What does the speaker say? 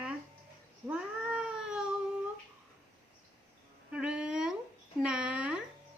ว้าว เหลืองหนา